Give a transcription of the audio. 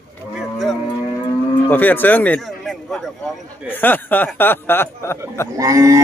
ประเภทเซิงนี่ แม่นก็เจะของ